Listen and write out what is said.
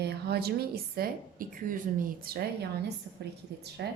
Hacmi ise 200 mililitre yani 0,2 litre.